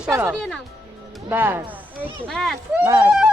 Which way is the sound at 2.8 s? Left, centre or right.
Centre.